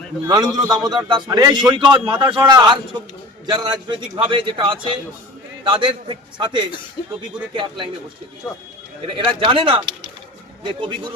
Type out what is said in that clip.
নরেন্দ্র দামোদর দাস আরে সৈকত মাথা সরা। তার যারা রাজনৈতিকভাবে যেটা আছে তাদের সাথে কবিগুরুকে এক লাইনে বসিয়ে দিচ্ছে। এরা জানে না যে কবিগুরু।